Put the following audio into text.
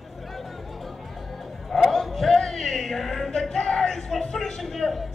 Okay, and the guys were finishing their